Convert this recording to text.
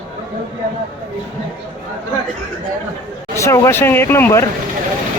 शेवगा शेंग एक नंबर.